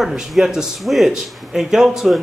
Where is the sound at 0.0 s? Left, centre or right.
Centre.